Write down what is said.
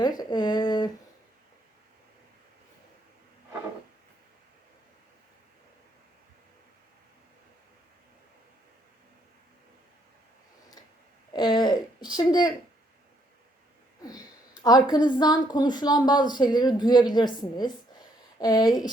Şimdi arkanızdan konuşulan bazı şeyleri duyabilirsiniz.